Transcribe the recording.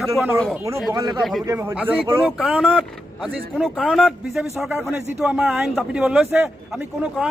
পোৱা নহ'ব। আজি কোনো কাৰণত বিজেপি চৰকাৰখনে যিটো আমাৰ আইন জাপি দিব লৈছে, আমি কোনো কাৰণ।